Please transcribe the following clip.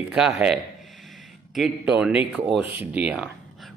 लिखा है कि टॉनिक औषधियाँ।